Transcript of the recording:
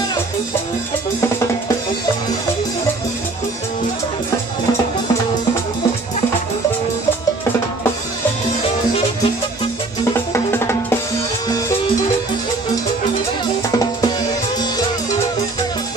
(no speech)